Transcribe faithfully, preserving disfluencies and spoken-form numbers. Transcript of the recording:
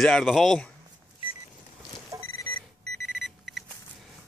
Out of the hole.